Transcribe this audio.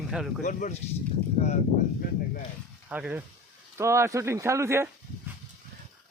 ચાલુ કરી. આગળ તો આ શૂટિંગ ચાલુ છે.